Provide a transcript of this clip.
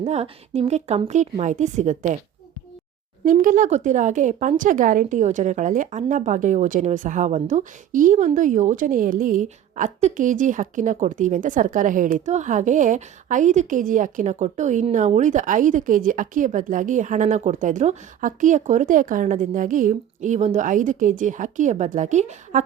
ನಿಮಗೆ ಕಂಪ್ಲೀಟ್ ಮಾಹಿತಿ ಸಿಗುತ್ತೆ. ನಿಮಗೆಲ್ಲ ಗೊತ್ತಿರೋ ಹಾಗೆ ಪಂಚ ಗ್ಯಾರಂಟಿ ಯೋಜನೆಗಳಲ್ಲಿ ಅನ್ನಭಾಗ್ಯ ಯೋಜನೆಯು ಸಹ ಒಂದು. ಈ ಒಂದು ಯೋಜನೆಯಲ್ಲಿ 10 ಕೆಜಿ ಅಕ್ಕಿನ ಕೊಡ್ತೀವಿ ಅಂತ ಸರ್ಕಾರ ಹೇಳಿತ್ತು. ಹಾಗೆಯೇ 5 ಕೆಜಿ ಅಕ್ಕಿನ ಕೊಟ್ಟು ಇನ್ನು ಉಳಿದ 5 ಕೆಜಿ ಅಕ್ಕಿಯ ಬದಲಾಗಿ ಹಣನ ಕೊಡ್ತಾಯಿದ್ರು. ಅಕ್ಕಿಯ ಕೊರತೆಯ ಕಾರಣದಿಂದಾಗಿ ಈ ಒಂದು 5 ಕೆಜಿ ಅಕ್ಕಿಯ ಬದಲಾಗಿ.